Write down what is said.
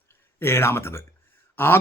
ഏഴാമത്തത്.